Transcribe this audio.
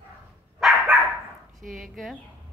Chega.